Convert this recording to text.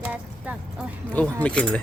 ตักโอ้ย โอ้ไม่เก่งเลย